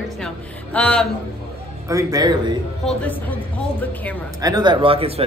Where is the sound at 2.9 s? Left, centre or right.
Centre.